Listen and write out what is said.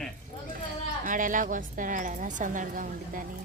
ఆడెలాగ వస్తారు, ఆడ ఎలా సందడిగా ఉండిద్దని.